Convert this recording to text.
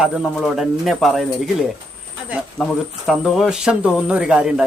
അത് നമ്മൾ ഉടനെ പറയുന്നതായിരിക്കില്ലേ? നമുക്ക് സന്തോഷം തോന്നുന്ന ഒരു കാര്യം.